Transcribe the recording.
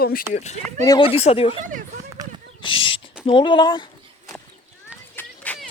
Olmuş diyor. Nereye koyduysa diyor. Şşt, ne oluyor lan?